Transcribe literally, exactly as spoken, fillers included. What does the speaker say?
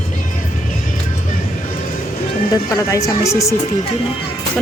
So, doon pala tayo sa may C C T V, no? So,